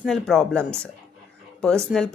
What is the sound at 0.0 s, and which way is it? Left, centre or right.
Speech, centre.